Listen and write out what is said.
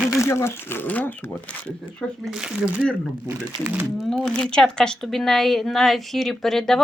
Буду я ласувати. Щось мені сьогодні жирно буде чи ні? Ну, дівчатка ж тобі на ефірі передавала.